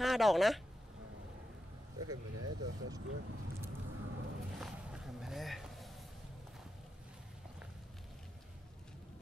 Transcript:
5 ดอกนะ Das können wir nehmen, das ist gut. Das können wir nehmen.